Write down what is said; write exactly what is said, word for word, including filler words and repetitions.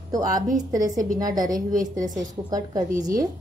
तो आप भी इस तरह से बिना डरे हुए इस तरह से इसको कट कर दीजिए।